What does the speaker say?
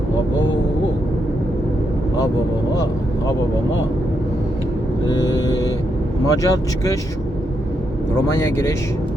Abo. Abo baba. Abo baba. Macar çıkış. Romanya giriş.